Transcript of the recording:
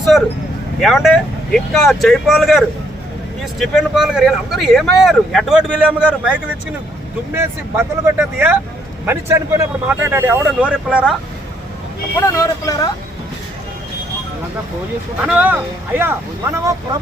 Sir ఏమంటే ఇంకా జైపాల్ గారు, ఈ స్టీఫెన్ పాల్ గారు, వీళ్ళందరూ ఏమయ్యారు? ఎడ్వర్డ్ విలియం గారు మైకులు ఇచ్చుకుని దుమ్మేసి బద్దలు కొట్టేది. మనిషి చనిపోయినప్పుడు మాట్లాడాడు, ఎవడో నోరెప్పలేరా? ఎప్పుడో నోరెప్పలేరా? మనం అయ్యా మనము.